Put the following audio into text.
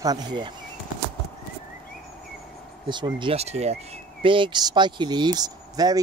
Plant here. This one just here. Big spiky leaves, very